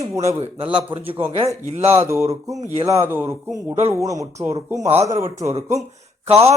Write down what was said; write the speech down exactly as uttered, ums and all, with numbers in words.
உணவு நல்லா புரிஞ்சுக்கோங்க. இல்லாதோருக்கும் இயலாதோருக்கும் உடல் ஊனமுற்றோருக்கும் ஆதரவற்றோருக்கும் காலை.